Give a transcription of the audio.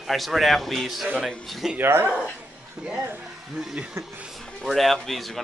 Alright, so we're at Applebee's. Gonna, you alright? Yeah. We're at Applebee's. We're gonna